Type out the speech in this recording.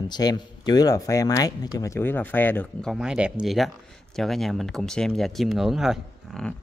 Xem, chủ yếu là phe máy, nói chung là chủ yếu là phe được con máy đẹp gì đó cho cả nhà mình cùng xem và chiêm ngưỡng thôi. Đó.